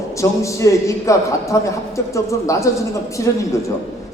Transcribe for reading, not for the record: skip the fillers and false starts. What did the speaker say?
정시의 이과 과탐의 합격 점수는 낮아지는 건 필연인 거죠.